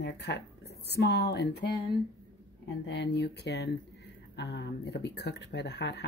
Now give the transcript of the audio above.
They're cut small and thin, and then you can, it'll be cooked by the hot, hot.